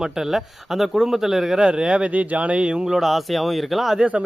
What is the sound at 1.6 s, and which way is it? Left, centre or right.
Speech, centre.